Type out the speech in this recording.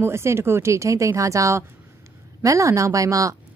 မှုအဆင့်တစ်ခုအထိထိန်းသိမ်းထားကြောင်းမတ်လနောက်ပိုင်းမှ။